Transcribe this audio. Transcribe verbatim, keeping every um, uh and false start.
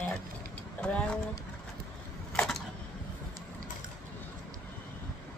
Реально.